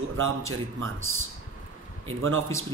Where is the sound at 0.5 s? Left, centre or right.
Right.